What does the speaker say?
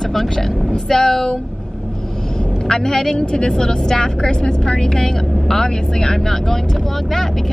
To function. So I'm heading to this little staff Christmas party thing. Obviously, I'm not going to vlog that because